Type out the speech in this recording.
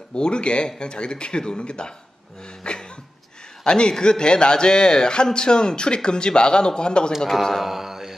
모르게 그냥 자기들끼리 노는 게 나아. 아니 그 대낮에 한층 출입 금지 막아놓고 한다고 생각해보세요. 아, 예.